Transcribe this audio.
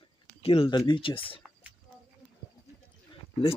Kill the leeches.